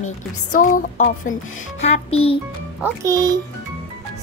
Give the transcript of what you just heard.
Make you so awful happy. Okay.